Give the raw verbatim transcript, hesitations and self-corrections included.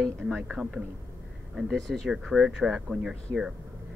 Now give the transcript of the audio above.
In my company, and this is your career track when you're here.